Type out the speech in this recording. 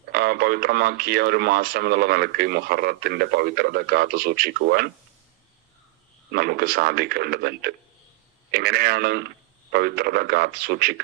പവിത്രമാക്കിയ ഒരു മാസം എന്നുള്ള നിലക്ക് മുഹറത്തിന്റെ പവിത്രത കാത്തു സൂക്ഷിക്കുവാൻ നമുക്ക് സാധിക്കേണ്ടതുണ്ട്. എങ്ങനെയാണ് പവിത്രത കാത്തു സൂക്ഷിക്കുക?